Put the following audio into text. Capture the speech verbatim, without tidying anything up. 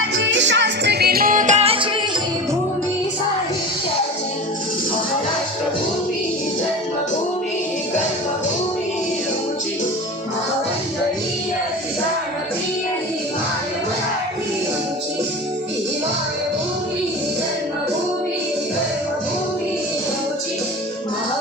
शास्त्र विनोदाची ही भूमी साहित्याची. महाराष्ट्र भूमी, जन्मभूमी, कर्मभूमी अमुची. महावंदनीय गानप्रिय ही माय मराठी अमुची. ही मायभूमी, जन्मभूमी, कर्मभूमी अमुची. महा.